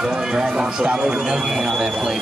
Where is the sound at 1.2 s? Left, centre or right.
Centre.